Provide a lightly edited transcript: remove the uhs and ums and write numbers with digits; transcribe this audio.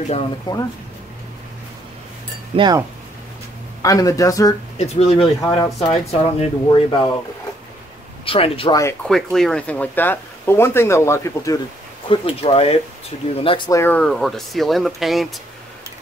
Down in the corner. Now, I'm in the desert. It's really, really hot outside, so I don't need to worry about trying to dry it quickly or anything like that. But one thing that a lot of people do to quickly dry it, to do the next layer or to seal in the paint,